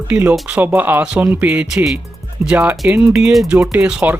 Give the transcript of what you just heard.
লোকসভা আসন পেয়েছে, যা এনডিএ জোটে সরকার।